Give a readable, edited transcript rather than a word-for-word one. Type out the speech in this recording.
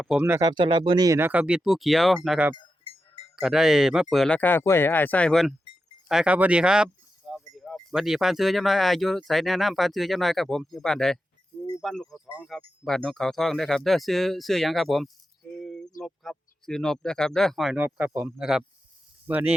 ผมนะครับสำหรับมื้อนี้นะครับวิทย์ผู้เขียวนะครับ ก็ได้มาเปิดราคากล้วยให้อ้ายไส้เพิ่นอ้ายครับสวัสดีครับ ครับสวัสดีครับ สวัสดีพานซื้อจังน้อยอ้ายอยู่ใส่แนะนำพานซื้อจังน้อยครับผมอยู่บ้านใด อยู่บ้านนกเขาทองครับ บ้านหนองเขาทองนะครับเด้อซื้อหยังครับผม คือนบครับ ซื้อนบนะครับเด้อห้อยนบครับผมนะครับเมื่อนี้